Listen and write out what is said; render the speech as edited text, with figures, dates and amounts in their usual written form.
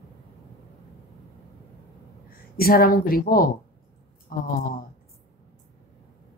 이 사람은 그리고